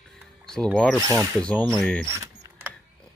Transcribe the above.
So the water pump is only